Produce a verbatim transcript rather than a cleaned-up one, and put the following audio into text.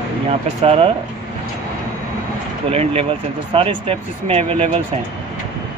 यहाँ पे सारा coolant level sensor, सारे स्टेप्स इसमें अवेलेबल्स हैं।